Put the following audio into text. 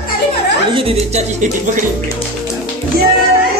लीजिए दीदी, चाची पकड़िए।